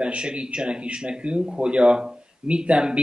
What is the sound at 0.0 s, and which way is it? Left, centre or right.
Speech, right.